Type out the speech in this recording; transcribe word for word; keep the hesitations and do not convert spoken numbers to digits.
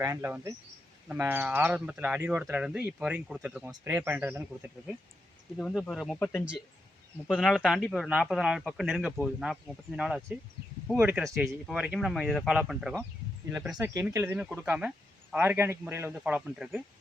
பிராண்டில் வந்து நம்ம ஆரம்பத்தில் அடிரோடத்துலேருந்து இப்போ வரைக்கும் கொடுத்துட்ருக்கோம். ஸ்ப்ரே பண்ணுறதுலேருந்து கொடுத்துட்ருக்கு. இது வந்து இப்போ ஒரு முப்பத்தஞ்சு முப்பது நாளை தாண்டி இப்போ ஒரு நாற்பது நாள் பக்கம் நெருங்க போகுது. நாற்பது முப்பத்தஞ்சு நாள் ஆச்சு பூ எடுக்கிற ஸ்டேஜ். இப்போ வரைக்கும் நம்ம இதை ஃபாலோ பண்ணிருக்கோம். இதில் பெருசாக கெமிக்கல் எதுவுமே கொடுக்காம ஆர்கானிக் முறையில் வந்து ஃபாலோ பண்ணிருக்கு.